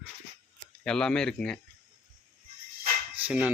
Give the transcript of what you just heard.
எல்லாமே இருக்குங்க. சின்ன.